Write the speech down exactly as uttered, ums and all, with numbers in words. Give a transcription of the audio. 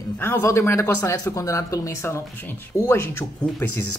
Ah, o Valdemar da Costa Neto foi condenado pelo Mensalão. Gente, ou a gente ocupa esses